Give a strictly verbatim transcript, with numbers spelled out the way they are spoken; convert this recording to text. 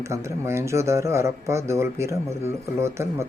ಅಂತಂದರೆ ಮೊಹೆಂಜೊದಾರೋ, ಹರಪ್ಪ, ಧೋಲಾವೀರ ಮತ್ತು ಲೋಥಲ್. ಮತ್ತು.